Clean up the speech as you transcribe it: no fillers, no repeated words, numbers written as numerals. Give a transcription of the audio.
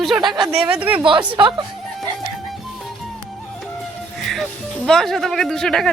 200 টাকা দেবে, তুমি বসো বসো, তোমাকে 200 টাকা।